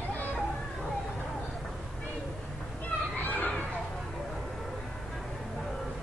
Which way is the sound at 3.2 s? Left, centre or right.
Left.